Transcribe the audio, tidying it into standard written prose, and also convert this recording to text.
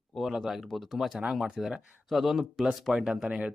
Over ಆಗಿರ್ಬೋದು, ತುಂಬ ಚೆನ್ನಾಗಿ ಮಾಡ್ತಿದ್ದಾರೆ. ಸೊ ಅದೊಂದು ಪ್ಲಸ್ ಪಾಯಿಂಟ್ ಅಂತಲೇ ಹೇಳ್ತೀನಿ.